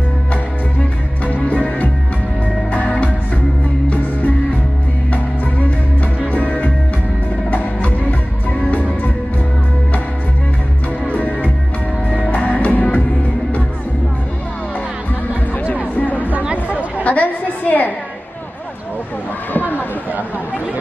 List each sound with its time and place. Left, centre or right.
0.3 s music: left
5.1 s music: left
11.1 s music: left
15.5 s a sound: left
17.1 s chatter: left
17.6 s a sound: left